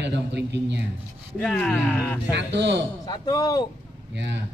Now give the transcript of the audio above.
Dong kelingkingnya. Ya. Satu. Satu. Ya.